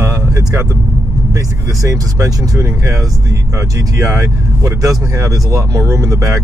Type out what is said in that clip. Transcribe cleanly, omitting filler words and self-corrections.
It's got basically the same suspension tuning as the GTI. What it doesn't have is a lot more room in the back.